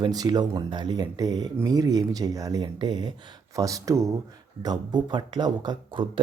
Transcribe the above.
సాల్వెన్సీలో ఉండాలి అంటే మీరు ఏమి చేయాలి అంటే ఫస్ట్ డబ్బు పట్ల ఒక.